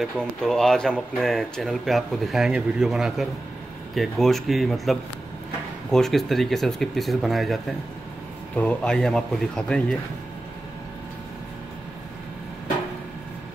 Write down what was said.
तो आज हम अपने चैनल पे आपको दिखाएंगे वीडियो बनाकर कि गोश्त की मतलब गोश्त किस तरीके से उसके पीसेस बनाए जाते हैं। तो आइए हम आपको दिखाते हैं ये।